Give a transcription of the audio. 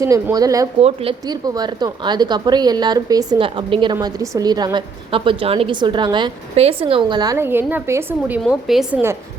முதல்ல கோர்ட்டில் தீர்ப்பு வரட்டும், அதுக்கப்புறம் எல்லாரும் பேசுங்க அப்படிங்கிற மாதிரி சொல்லிடுறாங்க. அப்போ ஜானகி சொல்கிறாங்க, பேசுங்க, உங்களால் என்ன பேச முடியுமோ பேசுங்க.